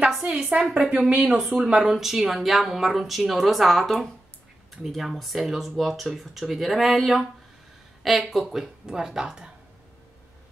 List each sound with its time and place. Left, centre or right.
0.3 s a woman's voice: centre
8.8 s speech: centre